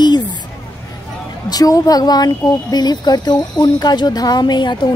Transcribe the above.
जो भगवान को बिलीव करते हो उनका जो धाम है या तो।